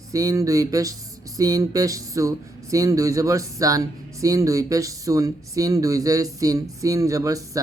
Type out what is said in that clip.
Scene দুই পেশ scene পেশ সু, সিন দুই জবর সান, সিন দুই পেশ সুন, সিন দুই জের সিন, সিন জবর সা।